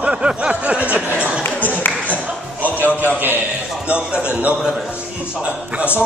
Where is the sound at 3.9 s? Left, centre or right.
Right.